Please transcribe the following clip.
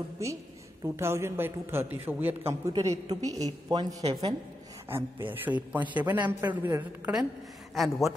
Would be 2000 by 230. So we had computed it to be 8.7 ampere. So 8.7 ampere will be rated current. And what